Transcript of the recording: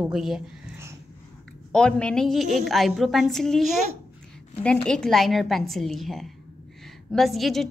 हो गई है। और मैंने ये एक आईब्रो पेंसिल ली है, then एक लाइनर पेंसिल ली है। बस ये जो।